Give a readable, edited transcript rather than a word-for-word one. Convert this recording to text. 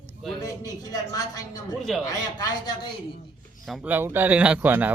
કોલેજની ખિલાલ માથાની નંબર. આયા કાયદા કઈ રીતે? સંપલા ઉતારી નાખવાના.